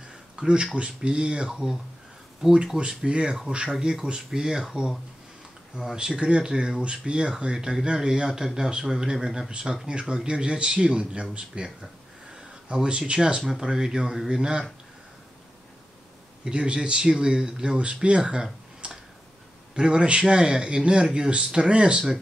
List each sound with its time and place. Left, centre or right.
0.4 s speech: centre
2.8 s speech: centre
5.8 s speech: centre
9.5 s speech: centre
16.4 s speech: centre